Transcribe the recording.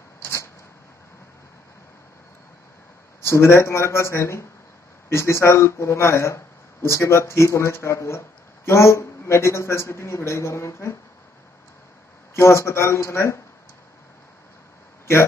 सुविधाएं तुम्हारे पास है नहीं। पिछले साल कोरोना आया, उसके बाद ठीक होना स्टार्ट हुआ, क्यों मेडिकल फैसिलिटी नहीं बढ़ाई गवर्नमेंट ने? क्यों अस्पताल नहीं बनाए? क्या?